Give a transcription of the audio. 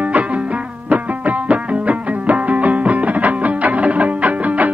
(no speech)